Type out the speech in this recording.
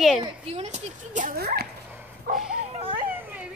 Do you want to stick together?